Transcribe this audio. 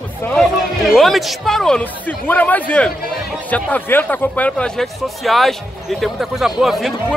O homem disparou, não segura mais ele. Já tá vendo, tá acompanhando pelas redes sociais e tem muita coisa boa vindo por